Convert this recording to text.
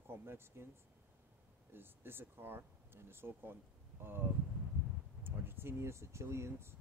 So-called Mexicans is Issachar, and the so-called Argentinians, the Chileans.